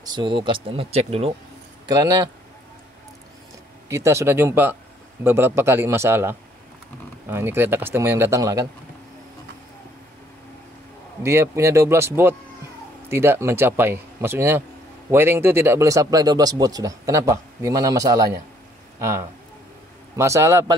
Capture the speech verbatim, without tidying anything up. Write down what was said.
Suruh customer cek dulu, kerana kita sudah jumpa beberapa kali masalah. Nah, ini kereta customer yang datang lah kan. Dia punya dua belas volt tidak mencapai. Maksudnya wiring tu tidak boleh supply dua belas volt sudah. Kenapa? Di mana masalahnya? Ha. Masalah paling